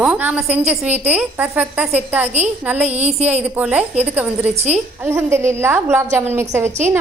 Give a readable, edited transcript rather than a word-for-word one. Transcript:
நாம செஞ்ச ஸ்வீட்டு பர்ஃபெக்டாக செட் ஆகி நல்லா ஈஸியாக இது போல் எடுக்க வந்துருச்சு. அல்ஹம்துலில்லாஹ், குலாப் ஜாமுன் மிக்ஸை வச்சு.